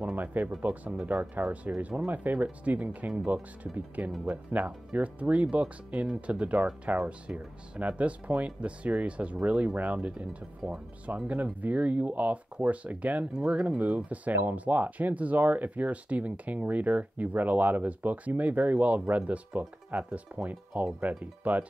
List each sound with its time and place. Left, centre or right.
0.1 s speech: right
11.1 s speech: right
11.6 s speech: right